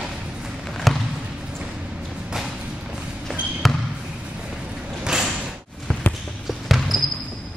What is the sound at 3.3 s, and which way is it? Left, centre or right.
Trickle, centre.